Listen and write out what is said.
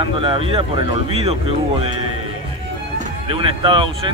La vida por el olvido que hubo de un Estado ausente.